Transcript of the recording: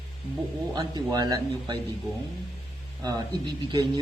Buo ang tiwala niyo kay Digong? Ibibigay niyo.